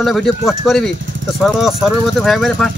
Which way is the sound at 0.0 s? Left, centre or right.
Centre.